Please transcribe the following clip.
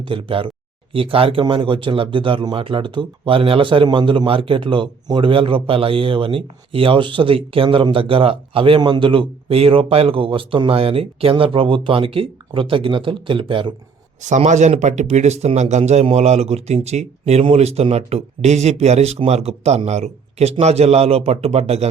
తెలిపారు. ఈ కార్యక్రమానికి వచ్చిన లబ్ధిదారులు మాట్లాడుతూ వారి నెలసరి మందులు మార్కెట్లో 3000 రూపాయలు అయ్యేవని, ఈ ఔషధి కేంద్రం దగ్గర అవే మందులు 1000 రూపాయలకు వస్తున్నాయని కేంద్ర ప్రభుత్వానికి కృతజ్ఞతలు తెలిపారు. సమాజాన్ని పట్టి పీడిస్తున్న గంజాయి మూలాలు గుర్తించి నిర్మూలిస్తున్నట్టు డీజీపీ హరీష్ కుమార్ గుప్తా అన్నారు. కృష్ణా జిల్లాలో పట్టుబడ్డ.